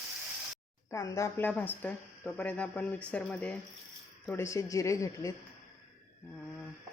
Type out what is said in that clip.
कांदा आपला भाजतोय तोपर्यंत आपण मिक्सरमध्ये थोडेसे जिरे घेतलेत.